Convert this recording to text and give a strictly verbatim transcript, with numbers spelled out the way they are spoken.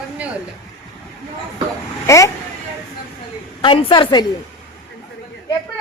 ഏ, അൻസർ സലീം.